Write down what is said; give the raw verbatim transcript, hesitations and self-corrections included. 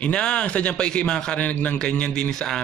Inang, sadyang pa ikay makakarinig ng ganyan din sa amin.